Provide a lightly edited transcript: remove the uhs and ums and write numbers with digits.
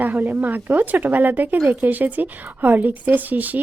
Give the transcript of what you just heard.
তাহলে মাকেও ছোটোবেলা থেকে দেখে এসেছি হরলিক্সের শিশি।